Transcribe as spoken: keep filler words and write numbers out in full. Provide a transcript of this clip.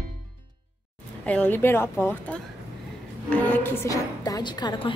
Aí ela liberou a porta. Aí aqui você já dá de cara com a